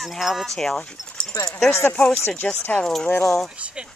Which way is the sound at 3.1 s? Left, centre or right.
Left.